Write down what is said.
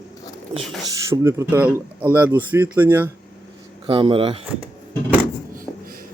Щоб не протирав LED освітлення, камера.